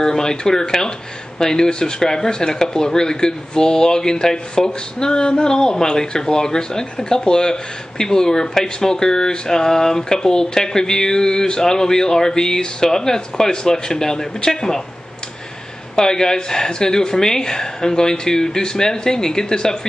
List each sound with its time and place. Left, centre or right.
0.0 s speech: left
16.0 s speech: left